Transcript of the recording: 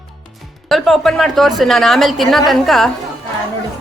ಸ್ವಲ್ಪ ಓಪನ್ ಮಾಡಿ ತೋರಿಸು, ನಾನು ಆಮೇಲೆ ತಿನ್ನೋ ತನಕ. ನೋಡಿ.